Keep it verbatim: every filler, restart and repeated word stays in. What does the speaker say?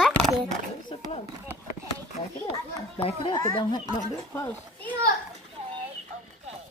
Don't do it so close. Back it up. Back it up. It don't have, don't do it close.